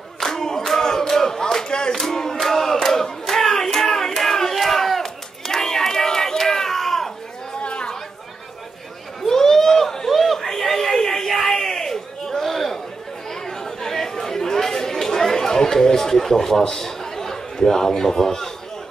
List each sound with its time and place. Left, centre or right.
0.2 s a sound: centre
2.0 s battle cry: centre
7.6 s chatter: left
9.2 s chatter: centre